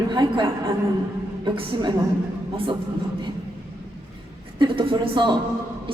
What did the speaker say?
할 거야 라는 욕심으로 왔었던 것 같아요. 그때부터 벌써.